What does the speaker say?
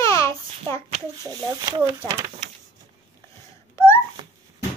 Sıcak bir koyacağız. Bu.